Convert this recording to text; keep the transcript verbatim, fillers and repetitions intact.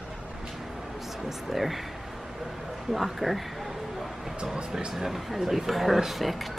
This was their locker. It's all the space they have. That'd be perfect.